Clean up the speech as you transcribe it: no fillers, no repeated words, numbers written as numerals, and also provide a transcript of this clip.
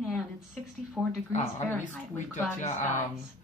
And it's 64 degrees Fahrenheit with cloudy skies.